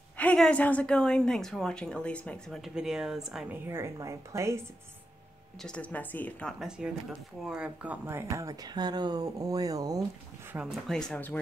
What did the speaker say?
Hey guys, how's it going? Thanks for watching Elysse Makes a Bunch of Videos. I'm here in my place. It's just as messy, if not messier than before. I've got my avocado oil from the place I was working.